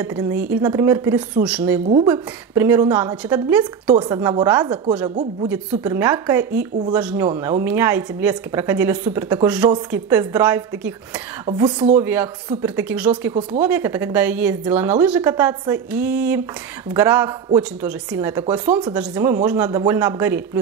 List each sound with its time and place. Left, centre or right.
0.0 s speech: centre